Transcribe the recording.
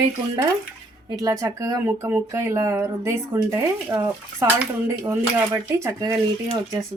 వేయకుండా ఇట్లా చక్కగా ముక్క ముక్క ఇలా రుద్దేసుకుంటే సాల్ట్ ఉంది కాబట్టి చక్కగా నీట్గా వచ్చేస్తుంది.